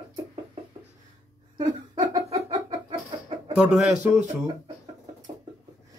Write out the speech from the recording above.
Tondũ he cũcũ.